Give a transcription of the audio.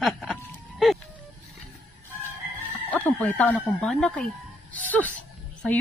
Ako atong pangitaon akong bana kay sus.